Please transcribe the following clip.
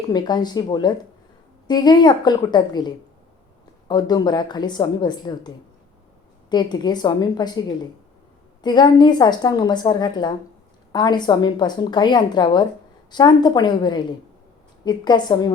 एकमेकांशी बोलत तिघेही अक्कलकोटात गेले. औदुंबराखाली स्वामी बसले होते. ते तिघे स्वामींपाशी गेले. तिघांनी साष्टांग नमस्कार घातला आणि स्वामींपासून काही अंतरावर शांतपणे उभे राहिले. इतक्यात स्वामी.